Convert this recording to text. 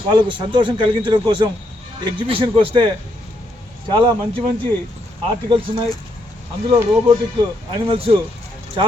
వాళ్ళకు సంతోషం కలిగించడం కోసం ఎగ్జిబిషన్కి వస్తే చాలా మంచి మంచి ఆర్టికల్స్ ఉన్నాయి. అందులో రోబోటిక్ యానిమల్స్ చాలా.